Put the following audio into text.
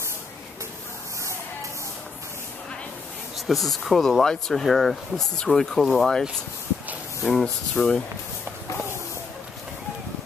So this is cool, the lights are here. This is really cool, the lights. And this is really...